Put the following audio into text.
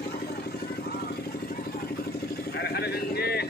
हर हर Gange.